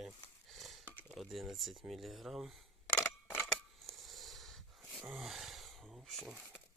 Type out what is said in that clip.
11 міліграм. В общем.